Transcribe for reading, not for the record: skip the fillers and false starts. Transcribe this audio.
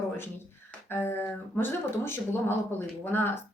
Порожній. Можливо, тому що було мало поливу. Вона